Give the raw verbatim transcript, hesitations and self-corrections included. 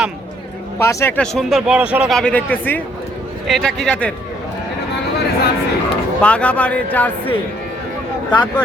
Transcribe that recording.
পাশে একটা সুন্দর বড় সড়ো গাভি দেখতেছি, এটা কি জাতের? বাঘাবাড়ির জার্সি। তারপর।